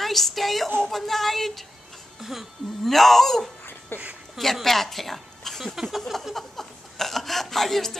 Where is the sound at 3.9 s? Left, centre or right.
Left.